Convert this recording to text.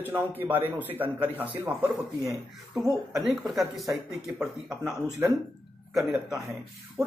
रचनाओं के बारे में उसे जानकारी हासिल वहां पर होती है। तो वो अनेक प्रकार के साहित्य के प्रति अपना अनुशीलन करने लगता है। और